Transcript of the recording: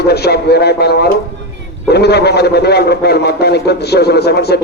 Shop Veerayapalem వారు. ఎనిమిదవ బహుమతి 10,000 రూపాయల మొత్తాన్ని కీర్తిశేషులు సమర్శెట్టి.